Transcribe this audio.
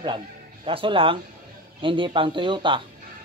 Vlog. Kaso lang, hindi pang Toyota.